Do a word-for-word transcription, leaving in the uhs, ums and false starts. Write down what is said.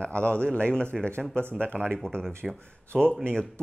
அதாவது liveness detection plus இந்த கண்ணாடி போட்டுக்கிற விஷயம். ஸோ நீங்கள்.